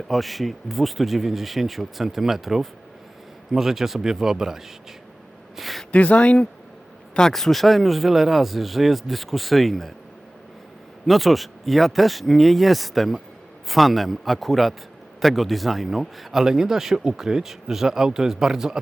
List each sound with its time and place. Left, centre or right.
0.1 s speech: centre
5.5 s a sound: centre
5.9 s speech: left
7.2 s speech: centre
11.0 s speech: centre